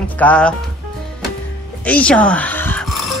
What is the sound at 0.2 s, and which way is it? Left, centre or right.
Speech, centre.